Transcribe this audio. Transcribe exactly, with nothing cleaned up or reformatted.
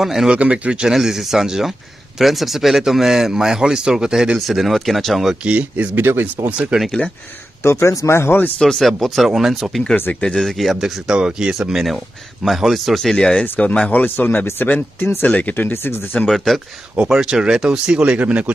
And welcome back to channel, this is Sanjay. Friends, सबसे पहले तो मैं my hall store को तहे दिल से धन्यवाद कहना चाहूँगा कि इस वीडियो को स्पॉन्सर करने के लिए। तो friends, my hall store से आप बहुत सारा ऑनलाइन शॉपिंग कर सकते हैं। जैसे कि आप देख सकते हो कि ये सब मैंने my hall store से लिया है। इसके बाद my hall store में अभी सेवनटीन से लेकर छब्बीस दिसंबर तक ऑफर चल रहा है, तो उसी को लेकर मैंने कुछ।